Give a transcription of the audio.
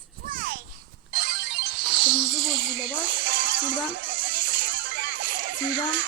Kırmızı Godzilla var. Şuradan. Şuradan.